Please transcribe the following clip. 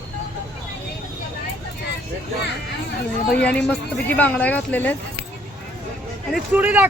भैयानी मस्तपैकी बांगड्या घातलेल्या आहेत आणि चुडी दाखव.